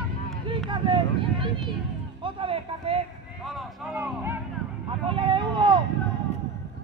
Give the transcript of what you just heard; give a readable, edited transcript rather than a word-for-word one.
Sí, Carles. Otra vez, Caque. Solo, solo. Apóyale, Hugo.